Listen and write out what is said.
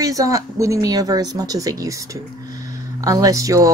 Aren't winning me over as much as they used to. Unless you're